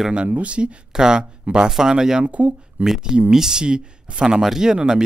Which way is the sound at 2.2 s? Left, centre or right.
Right.